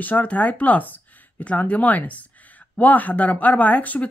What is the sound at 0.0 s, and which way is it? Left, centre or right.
Speech, left.